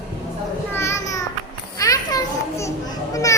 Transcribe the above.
ನಾನು.